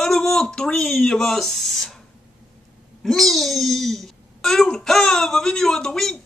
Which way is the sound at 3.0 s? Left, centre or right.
Centre.